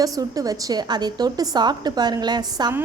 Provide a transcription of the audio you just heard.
சுட்டு வச்சு அதை தொட்டு சாப்பிட்டு பாருங்களேன்.